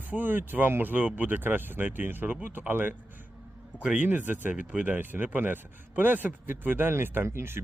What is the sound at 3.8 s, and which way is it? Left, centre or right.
Speech, right.